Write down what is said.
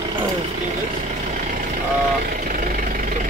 Scheme is.